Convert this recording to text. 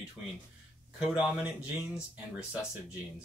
Between codominant genes and recessive genes.